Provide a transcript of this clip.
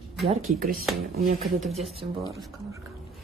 Яркий и красивый. У меня когда-то в детстве была раскладушка.